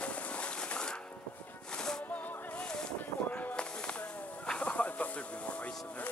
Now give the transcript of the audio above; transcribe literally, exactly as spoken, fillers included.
I thought there'd be more ice in there.